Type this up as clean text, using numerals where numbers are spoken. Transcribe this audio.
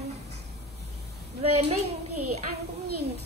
Về Minh thì anh cũng nhìn.